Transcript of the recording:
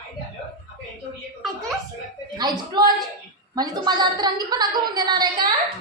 Eyes close म्हणजे तू माझा अतरंगीपणा करून देणार आहे का?